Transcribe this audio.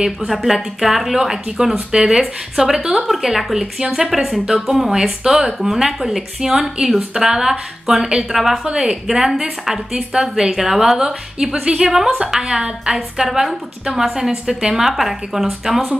O sea, platicarlo aquí con ustedes, sobre todo porque la colección se presentó como esto, como una colección ilustrada con el trabajo de grandes artistas del grabado, y pues dije, vamos a escarbar un poquito más en este tema para que conozcamos un